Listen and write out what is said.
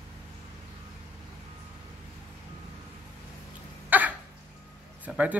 Ah! Ça n'a pas été.